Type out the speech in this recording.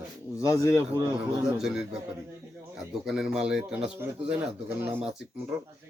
Jazeera পুরান বাজার জলিল ব্যাপারী। আর দোকানের মালে ট্রান্সফার হতে যায় না, দোকানের নাম আসিফ মোটর।